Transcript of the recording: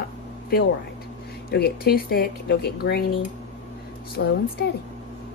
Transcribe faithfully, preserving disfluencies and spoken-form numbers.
Feel right. It'll get too thick, it'll get grainy. Slow and steady.